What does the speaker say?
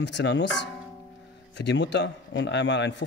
15er Nuss für die Mutter und einmal ein